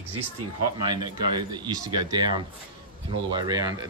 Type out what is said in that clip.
Existing hot main that used to go down and all the way around, and